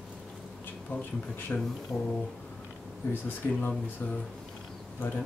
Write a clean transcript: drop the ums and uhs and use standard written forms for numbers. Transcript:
Cheek pouch infection, or if it's a skin lump, it's a like an